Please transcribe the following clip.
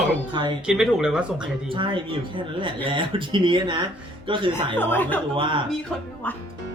ส่งใคร คิดไม่ถูกเลยว่าส่งใครดี ใช่มีอยู่แค่นั้นแหละแล้วทีนี้นะ ก็คือสายร้องก็คือว่า มีคนไม่ไหว